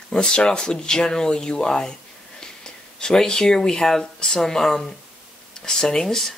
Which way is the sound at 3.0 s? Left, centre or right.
Centre.